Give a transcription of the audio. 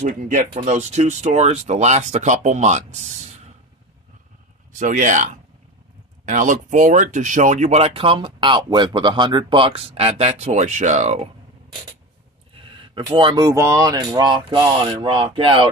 We can get from those two stores to last a couple months. So yeah. And I look forward to showing you what I come out with $100 at that toy show. Before I move on and rock on and rock out,